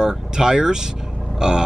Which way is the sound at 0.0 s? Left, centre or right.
Centre.